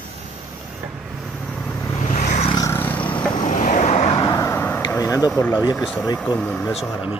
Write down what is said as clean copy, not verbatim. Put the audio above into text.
Caminando por la vía Cristo Rey con don Nelson Jaramillo.